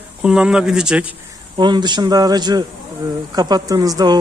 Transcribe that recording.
Kullanılabilecek. Onun dışında aracı kapattığınızda o